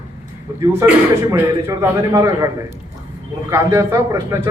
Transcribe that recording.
मग दिवसा वीज कशी मिळेल याच्यावर दादानी मार्ग काढलाय. म्हणून कांद्याचा प्रश्नाच्या.